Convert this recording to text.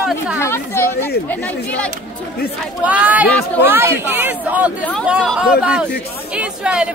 Israel. And I feel like Why is all this war about Israel?